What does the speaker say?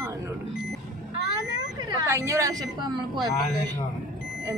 കാണുള്ളൂ. കഴിഞ്ഞ പ്രാവശ്യം ഇപ്പൊ നമ്മൾ പോയപ്പോ.